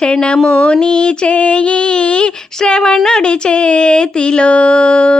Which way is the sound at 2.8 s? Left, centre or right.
Centre.